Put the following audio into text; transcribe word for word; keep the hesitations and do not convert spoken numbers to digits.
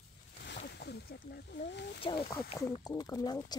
ขอบคุณจัดนักเนอะเจ้าขอบคุณกู้กำลังใจ